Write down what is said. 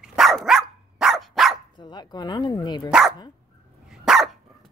There's a lot going on in the neighborhood, huh?